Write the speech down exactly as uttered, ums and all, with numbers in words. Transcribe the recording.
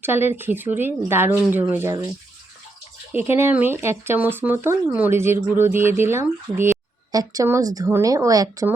চালের খিচুড়ি দারুণ জমে যাবে। এখানে আমি এক চামচ মতন মরিচের গুঁড়ো দিয়ে দিলাম, দিয়ে এক চামচ ধনে ও এক চামচ।